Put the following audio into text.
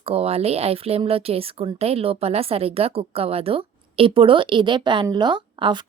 కోవాలి. హై ఫ్లేమ్లో చేసుకుంటే లోపల సరిగ్గా కుక్ అవ్వదు. ఇప్పుడు ఇదే ప్యాన్లో హాఫ్.